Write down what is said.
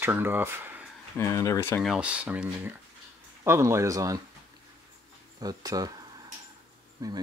Turned off, and everything else. I mean, the oven light is on, but let me make